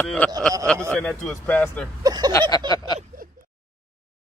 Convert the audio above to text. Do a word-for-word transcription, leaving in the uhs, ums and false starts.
Too. I'm gonna send that to his pastor.